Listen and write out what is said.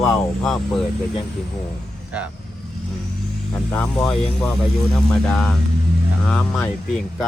เว้าพาเปิดก็จังสิฮู้ ครับ คันถามบ่เองบ่ก็อยู่ธรรมดา หาไม้ปิ้งไก